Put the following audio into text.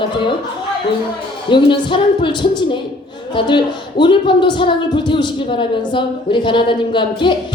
같아요. 여기는 사랑불 천지네. 다들 오늘 밤도 사랑을 불태우시길 바라면서 우리 가나다님과 함께.